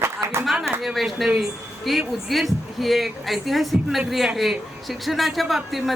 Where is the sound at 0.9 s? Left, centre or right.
Centre.